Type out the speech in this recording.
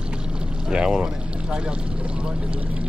Yeah, I want to.